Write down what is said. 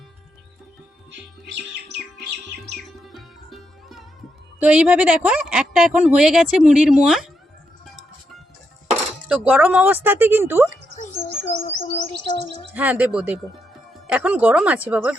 তো এইভাবে দেখো একটা এখন হয়ে গেছে মুড়ির মোয়া। তো গরম অবস্থাতে কিন্তু, হ্যাঁ দেবো দেবো, এখন গরম আছে বাবা।